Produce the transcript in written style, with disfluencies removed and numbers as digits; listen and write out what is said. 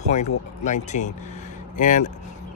0.19. And